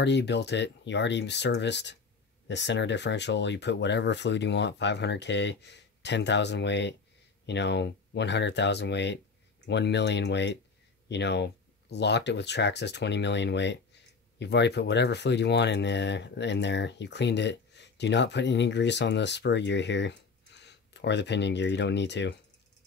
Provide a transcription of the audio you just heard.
Already built it, you already serviced the center differential, you put whatever fluid you want, 500K, 10,000 weight, you know, 100,000 weight, 1 million weight, you know, locked it with Traxxas 20 million weight. You've already put whatever fluid you want in there. You cleaned it. Do not put any grease on the spur gear here or the pinion gear. You don't need to.